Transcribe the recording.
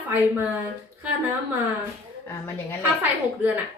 ไฟมา ค่าน้ำมา มันอย่างนั้นแหละ ค่าไฟ6 เดือนอะ